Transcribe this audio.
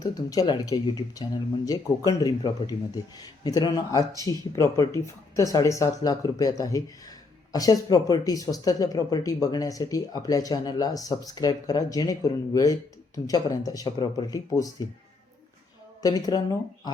तुमच्या लाडक्या YouTube channel म्हणजे कोकण ड्रीम प्रॉपर्टीमध्ये. मित्रांनो, आजची ही प्रॉपर्टी फक्त 7.5 लाख रुपयात आहे. अशाच प्रॉपर्टी, स्वस्तातल्या प्रॉपर्टी बघण्यासाठी आपल्या चॅनलला सबस्क्राईब करा, जेणेकरून वेळेत तुमच्यापर्यंत अशा प्रॉपर्टी पोचतील. तर मित्रांनो.